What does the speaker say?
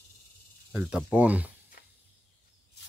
El tapón.